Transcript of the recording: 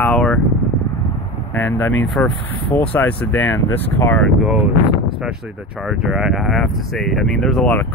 Power. And I mean, for a full-size sedan, this car goes, especially the Charger. I have to say, I mean, there's a lot of